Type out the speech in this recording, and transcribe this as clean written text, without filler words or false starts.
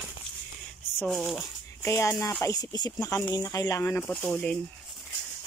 So, kaya napaisip-isip na kami na kailangan na putulin.